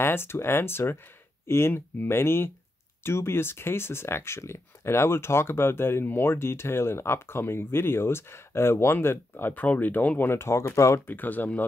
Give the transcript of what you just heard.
Has to answer in many dubious cases, actually. And I will talk about that in more detail in upcoming videos. One that I probably don't want to talk about because I'm not